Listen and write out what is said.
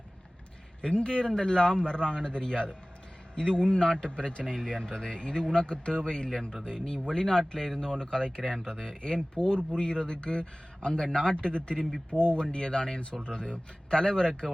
எங்கே இருந்தெல்லாம் வர்றாங்கன்னு தெரியாது. இது உன் நாட்டு பிரச்சனை இல்லைன்றது, இது உனக்கு தேவை இல்லைன்றது, நீ வெளிநாட்டில் இருந்து ஒன்று கதைக்கிறேன்றது, ஏன் போர் புரிகிறதுக்கு அங்கே நாட்டுக்கு திரும்பி போக வேண்டியதானேன்னு சொல்றது, தலைவரை.